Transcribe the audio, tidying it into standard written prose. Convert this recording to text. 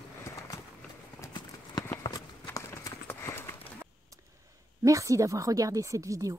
Merci d'avoir regardé cette vidéo.